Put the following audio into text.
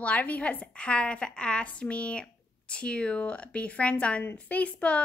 A lot of you have asked me to be friends on Facebook.